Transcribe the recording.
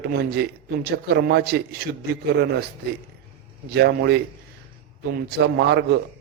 म्हणजे तुमच्या कर्माचे शुद्धीकरण असते, ज्यामुळे तुमचा मार्ग.